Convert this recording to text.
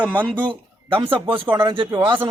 మందు థమ్సప్ పోసుకోండారని చెప్పి వాసన.